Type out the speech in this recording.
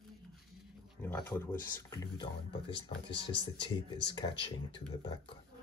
You know, I thought it was glued on, but it's not. It's just the tape is catching to the back.